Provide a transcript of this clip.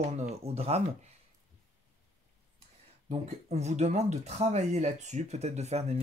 Au drame. Donc on vous demande de travailler là-dessus, peut-être de faire des